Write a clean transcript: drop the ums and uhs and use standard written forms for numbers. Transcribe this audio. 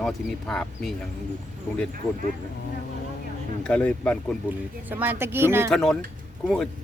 เนาะที่มีภาพมีอย่างอยู่โรงเรียนโกนบุญนะ ก็เลยบ้านโกนบุญ สมัยตะกี้ ถึงมี นะ ถนนคุณ